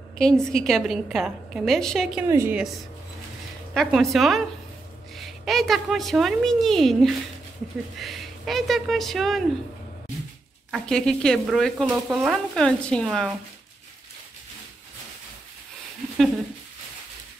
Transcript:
Quem disse que quer brincar? Quer mexer aqui no gesso. Tá com sono? Ei, tá com sono, menino? Ei, tá com sono. Aqui que quebrou e colocou lá no cantinho, lá, ó.